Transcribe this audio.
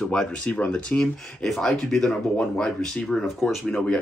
Wide receiver on the team. If I could be the number one wide receiver, and of course we know we got